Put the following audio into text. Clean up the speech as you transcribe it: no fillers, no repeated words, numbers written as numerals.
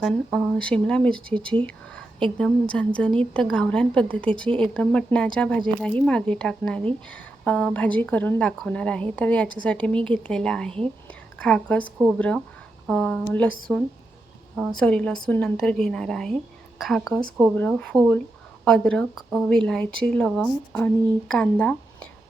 पण शिमला मिरचीची एकदम झणझणीत गावरान पद्धतीची एकदम मटणाच्या भाजीलाही मागे टाकणारी भाजी करून दाखवणार आहे. तर याच्यासाठी मी घेतलेलं आहे खाकस, खोबरं, लसूण, सॉरी लसूण नंतर घेणार आहे. खाकस, खोबरं, फूल, अद्रक, विलायची, लवंग आणि कांदा.